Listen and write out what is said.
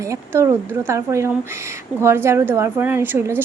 এক তো রৌদ্র, তারপর এরকম ঘর ঝাড়ু দেওয়ার পরে না শরীরে যে।